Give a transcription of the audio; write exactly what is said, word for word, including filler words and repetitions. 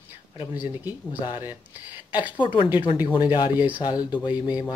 और अपनी ज़िंदगी गुजार रहे हैं। Expo twenty twenty होने जा रही है इस साल दुबई में।